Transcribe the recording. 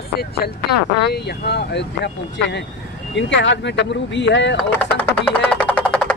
से चलते हुए यहाँ अयोध्या पहुँचे हैं। इनके हाथ में डमरू भी है और शंख भी है।